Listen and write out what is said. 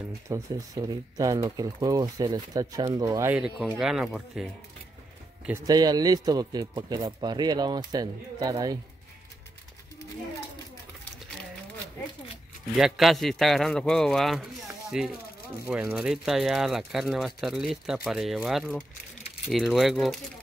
Entonces ahorita en lo que el juego se le está echando aire con ganas, porque que esté ya listo, porque la parrilla la vamos a sentar ahí. Ya casi está agarrando fuego, va. Sí, bueno, ahorita ya la carne va a estar lista para llevarlo y luego.